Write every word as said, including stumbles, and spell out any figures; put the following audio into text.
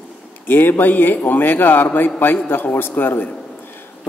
A by A omega R by pi the whole square വരും.